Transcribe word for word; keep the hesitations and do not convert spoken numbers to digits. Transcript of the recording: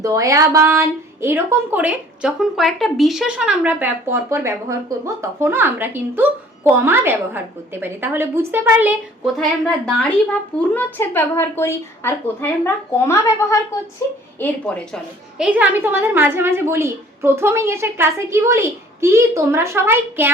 দয়াবান, এরকম করে যখন কয়েকটা বিশেষণ আমরা পরপর ব্যবহার করব তখনও আমরা কিন্তু কমা ব্যবহার করতে পারি। তাহলে বুঝতে পারলে কোথায় আমরা দাঁড়ি বা পূর্ণচ্ছেদ ব্যবহার করি আর কোথায় আমরা কমা ব্যবহার করছি। এরপরে চলো, এই যে আমি তোমাদের মাঝে মাঝে বলি, প্রথমেই এসে ক্লাসে কি বলি, কি তোমরা সবাই।